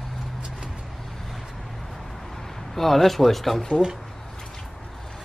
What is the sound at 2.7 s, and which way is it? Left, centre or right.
Speech, centre.